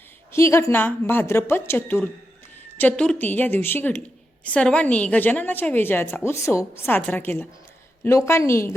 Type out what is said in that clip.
ही घटना भाद्रपद चतुर्थी या दिवशी घडली. सर्वांनी गजाननाच्या विजयाचा उत्सव साजरा केला. लोकांनी.